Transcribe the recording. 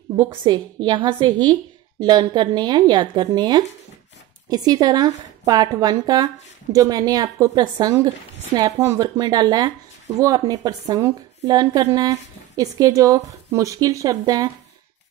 Book से, यहाँ से ही लर्न करने हैं, याद करने हैं। इसी तरह पार्ट 1 का जो मैंने आपको प्रसंग स्नैप होमवर्क में डाला है वो आपने प्रसंग लर्न करना है। इसके जो मुश्किल शब्द हैं।